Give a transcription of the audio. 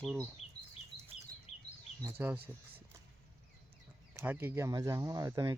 પૂરું. મજા આવશે પછી. થાકી ગયા, મજા હું આવે તમે.